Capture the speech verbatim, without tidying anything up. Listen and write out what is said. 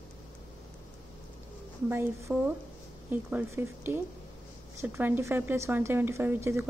by four equal fifteen. So twenty-five plus one seventy-five, which is equal